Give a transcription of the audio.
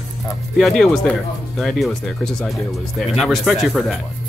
The idea was there. The idea was there. Chris's idea was there. And I respect you for that.